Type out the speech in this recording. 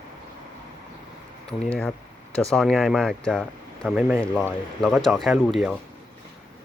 ตรงนี้นะครับจะซ่อนง่ายมากจะทำให้ไม่เห็นรอย เราก็เจาะแค่รูเดียว